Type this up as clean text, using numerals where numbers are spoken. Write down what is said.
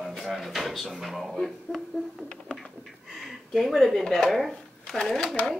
I'm trying to fix them remotely. Game would have been better, funner, right?